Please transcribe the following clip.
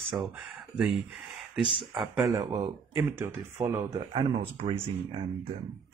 So this Bella will immediately follow the animal's breathing and.